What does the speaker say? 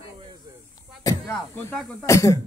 Ya, contá, contá.